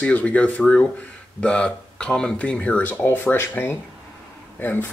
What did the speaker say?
See as we go through, the common theme here is all fresh paint and